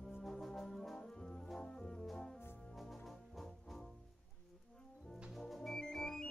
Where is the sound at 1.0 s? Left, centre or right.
Centre.